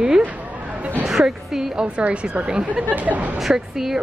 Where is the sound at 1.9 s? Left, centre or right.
Right.